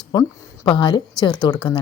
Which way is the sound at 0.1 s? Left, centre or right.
Centre.